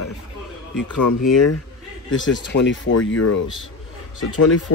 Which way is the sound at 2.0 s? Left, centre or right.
Left.